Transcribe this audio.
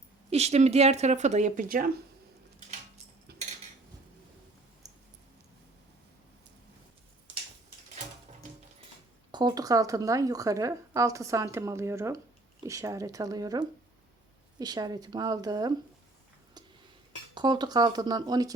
İşlemi diğer tarafa da yapacağım. Koltuk altından yukarı 6 santim alıyorum. İşaret alıyorum. İşaretimi aldım. Koltuk altından 12.